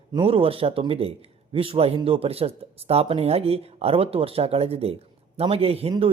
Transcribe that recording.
100 ವರ್ಷ ತುಂಬಿದೆ. ವಿಶ್ವ ಹಿಂದೂ ಪರಿಷತ್ ಸ್ಥಾಪನೆಯಾಗಿ 60 ವರ್ಷ ಕಳೆದಿದೆ. ನಮಗೆ ಹಿಂದೂ.